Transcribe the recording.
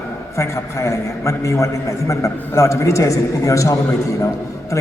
แฟนคลับใครอะไรเงี้ยมันมีวันหนึ่งแหละที่มันแบบเราอาจจะไม่ได้เจอศิลปินที่เราชอบบนเวทีแล้วก็เลย